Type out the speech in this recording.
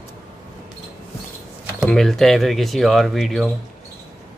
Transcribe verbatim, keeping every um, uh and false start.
तो मिलते हैं फिर किसी और वीडियो में।